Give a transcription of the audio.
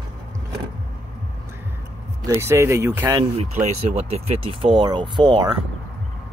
They say that you can replace it with the 5404.